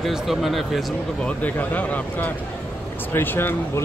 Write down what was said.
तो मैंने फेसबुक पे बहुत देखा था और आपका एक्सप्रेशन।